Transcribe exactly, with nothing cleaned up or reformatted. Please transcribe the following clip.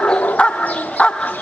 (no speech)